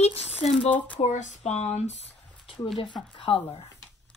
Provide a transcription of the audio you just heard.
Each symbol corresponds to a different color.